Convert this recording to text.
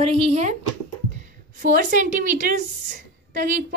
रही है। 4 सेंटीमीटर्स तक एक।